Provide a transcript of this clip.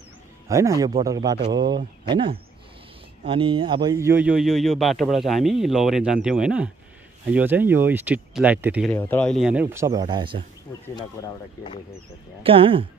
होइन। यो बोर्डरको बाटो हो होइन। अनि अब यो यो यो यो बाटोबाट चाहिँ हामी लौरे जान्थ्यौँ होइन। यो चाहिँ यो स्ट्रिट लाइट त्यतिखेर हो, तर अहिले यहाँनिर सबै हटाएछ। कहाँ?